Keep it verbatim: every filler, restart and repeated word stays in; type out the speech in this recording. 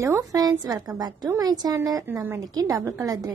Hello friends, welcome back to my channel. நம்ம இன்றைக்கி double colour.